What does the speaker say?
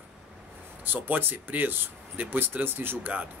Só pode ser preso depois de trânsito em julgado.